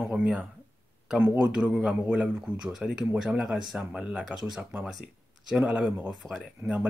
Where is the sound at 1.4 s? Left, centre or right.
Centre.